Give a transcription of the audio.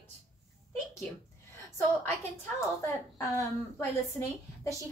Thank you. So I can tell that by listening that she